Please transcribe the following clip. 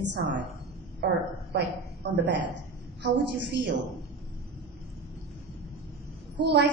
Inside or like on the bed? How would you feel? Who likes